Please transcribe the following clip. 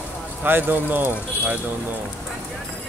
I don't know. I don't know.